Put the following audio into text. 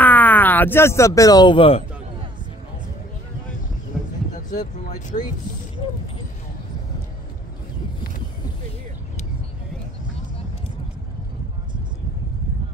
Just a bit over. And I think that's it for my treats.